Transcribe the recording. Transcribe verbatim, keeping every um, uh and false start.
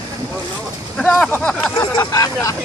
No, no.